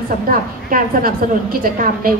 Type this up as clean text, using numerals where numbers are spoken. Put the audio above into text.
สำหรับการสนับสนุนกิจกรรมใน